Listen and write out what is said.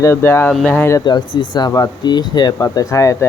নেহাইরা তেলছি চাপাতি পাতে খায়।